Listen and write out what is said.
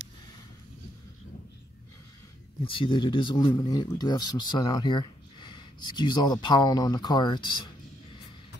You can see that it is illuminated. We do have some sun out here. Excuse all the pollen on the car. It's